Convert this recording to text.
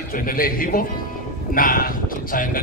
Tuendelee hivyo na tutaendelea.